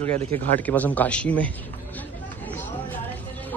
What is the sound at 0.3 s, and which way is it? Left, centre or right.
Speech, centre.